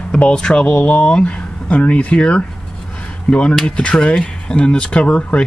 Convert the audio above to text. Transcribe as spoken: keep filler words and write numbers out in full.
The balls travel along underneath here, go underneath the tray, and then this cover right